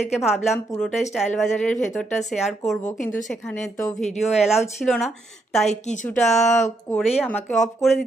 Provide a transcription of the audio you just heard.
ভাবলাম পুরোটাই স্টাইল বাজারের ভেতরটা শেয়ার করব, কিন্তু সেখানে তো ভিডিও অ্যালাউ ছিল না, তাই কিছুটা করেই আমাকে অফ করে দিতে।